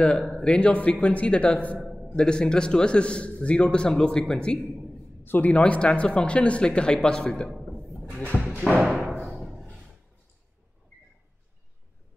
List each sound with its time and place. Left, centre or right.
0.0 s a man's voice: centre
5.2 s speech: left
5.5 s a man's voice: centre
7.8 s music: centre
8.6 s music: centre